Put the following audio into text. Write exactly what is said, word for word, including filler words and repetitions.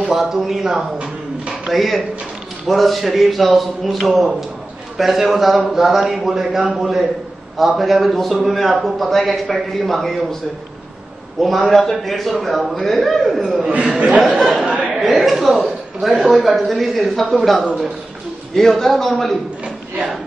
बातूनी ना हो, सही है, बड़ा शरीफ सा हो, सुकून से हो, पैसे वो ज़्यादा ज़्यादा नहीं बोले, कम बोले। आपने कहा भाई दो सौ रुपये में आपको पता है कि एक्सपेक्टेड ही मांगेगा मुझसे, वो मांग रहे आपसे डेढ़ सौ रुपये, आप बोले डेढ़ सौ, बैठो वही बैठो, चलिए सबको बिठा दोगे। ये होता है ना नॉर्मली।